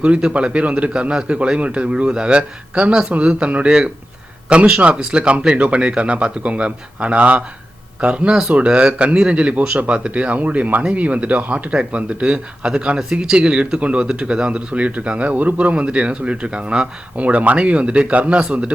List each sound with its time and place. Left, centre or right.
0.0 s speech: centre
8.3 s speech: centre